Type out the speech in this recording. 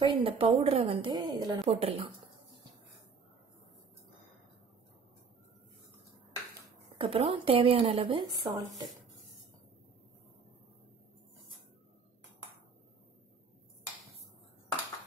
இப்போ இந்த பவுடரை வந்து இதில் போட்டுடலாம். அதுக்கப்புறம் தேவையான அளவு சால்ட்டு.